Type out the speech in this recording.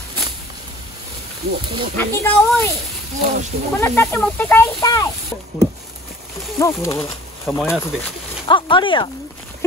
竹が多い。この竹持って帰りたい。ほら。ほらほら、玉安で。あ、あれや。